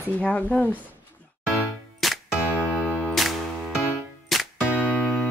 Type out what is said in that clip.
See how it goes.